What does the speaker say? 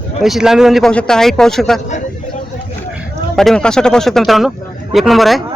म्हशीची लांबी रुंदी पाहू शकता, हाईट पाहू शकता, पाठीमाग कासोटा पाहू शकता मित्रांनो, एक नंबर आहे.